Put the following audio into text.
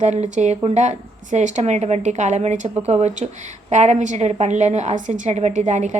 చేయకుండా శ్రేష్టమైనటువంటి కాలమని చెప్పుకోవచ్చు. ప్రారంభించినటువంటి పనులను ఆశించినటువంటి దానికన్నా.